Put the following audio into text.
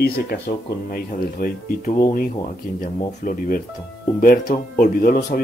Y se casó con una hija del rey y tuvo un hijo a quien llamó Floriberto. Humberto olvidó los sabios